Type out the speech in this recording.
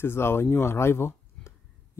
This is our new arrival.